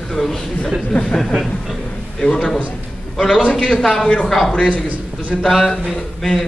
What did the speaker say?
Es otra cosa. Bueno, la cosa es que ellos estaban muy enojados por eso. Entonces me